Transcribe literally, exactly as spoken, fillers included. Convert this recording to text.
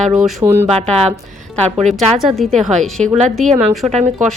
রসুন বাটা, তারপরে যা যা দিতে হয় সেগুলা দিয়ে মাংসটা আমি কষ।